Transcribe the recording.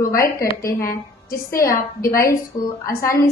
Provide करते हैं, जिससे आप डिवाइस को आसानी।